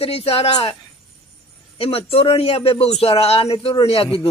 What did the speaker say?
સારા, એમાં તોરણિયા બે બહુ સારા. આને તોરણિયા કીધું.